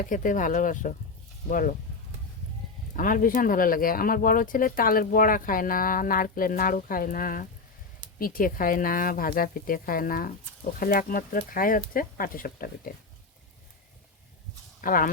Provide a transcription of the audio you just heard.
খেতে ভালোবাসো বলো? আমার ভীষণ ভালো লাগে। আমার বড় ছেলে তালের বড়া খায় না, নারকেলের নাড়ু খায় না, পিঠে খায় না, ভাজা পিঠে খায় না। ও খালি একমাত্র খায় হচ্ছে পাটিসাপটা পিঠে। আর আমি।